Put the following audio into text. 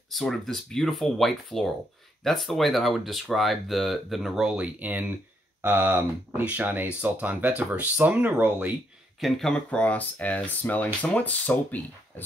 Sort of this beautiful white floral. That's the way that I would describe the neroli in Nishane's Sultan Vetiver. Some neroli can come across as smelling somewhat soapy.